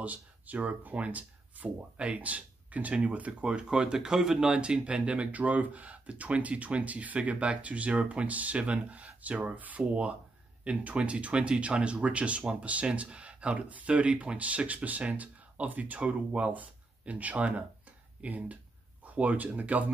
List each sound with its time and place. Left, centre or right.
0.0 s speech: right
9.6 s speech: right
10.6 s speech: right